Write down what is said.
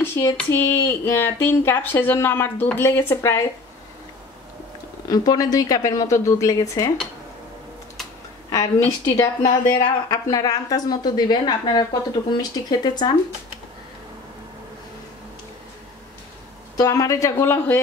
মিশিয়েছি 3 cup, সেজন্য আমার দুধ লেগেছে প্রায় 1.75 কাপের মতো দুধ লেগেছে। আর মিষ্টিটা আপনারা আন্দাজ মতো দিবেন, আপনারা কতটুকু মিষ্টি খেতে চান। তো আমার এটা গোলা হয়ে